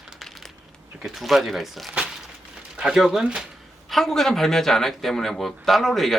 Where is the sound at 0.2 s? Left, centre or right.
Centre.